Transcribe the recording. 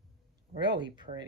Really pretty.